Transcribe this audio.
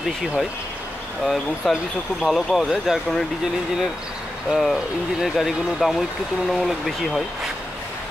বেশি হয় এবং সার্ভিসও খুব ভালো পাওয়া যায়, যার কারণে ডিজেল ইঞ্জিনের গাড়িগুলোর দামও একটু তুলনামূলক বেশি হয়।